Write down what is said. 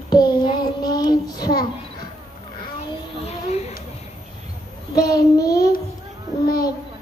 Their names. I am Benny.